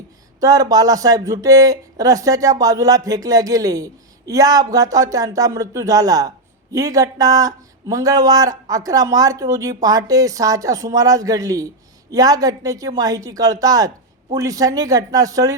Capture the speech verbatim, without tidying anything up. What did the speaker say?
तर बालासाहेब झुटे रस्त्याच्या बाजूला फेकल्या गेले. या अपघातात त्यांचा मृत्यू झाला. ही घटना मंगळवार अकरा मार्च रोजी पहाटे सहाच्या सुमारास घडली. या घटनेची माहिती कळताच पोलिसांनी घटनास्थळी.